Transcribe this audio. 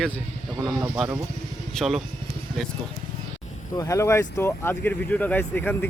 ঠিক আছে, এখন আমরা বাড়াবো, চলো let's go. তো হ্যালো গাইস, তো আজকের ভিডিওটা গাইস এখান থেকে।